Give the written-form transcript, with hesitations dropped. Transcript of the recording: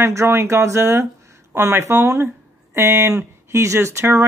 I'm drawing Godzilla on my phone, and he's just terrorizing.